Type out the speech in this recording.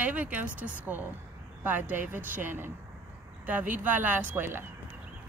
David Goes to School by David Shannon. David va a la escuela.